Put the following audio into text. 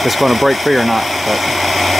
It's going to break free or not, but.